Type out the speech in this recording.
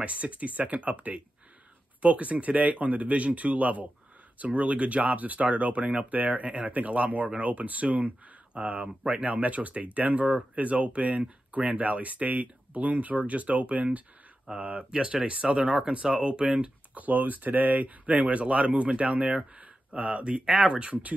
My 60-second update, focusing today on the Division II level. Some really good jobs have started opening up there, and I think a lot more are going to open soon. Right now, Metro State Denver is open, Grand Valley State, Bloomsburg just opened. Yesterday, Southern Arkansas opened, closed today. But anyway, there's a lot of movement down there. The average from